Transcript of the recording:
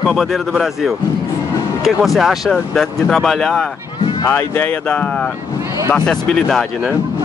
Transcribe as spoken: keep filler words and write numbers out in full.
Com a bandeira do Brasil. O que que você acha de, de trabalhar a ideia da, da acessibilidade, né?